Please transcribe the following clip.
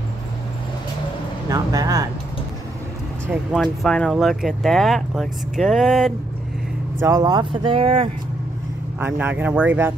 Not bad. Take one final look at that. Looks good. It's all off of there. I'm not going to worry about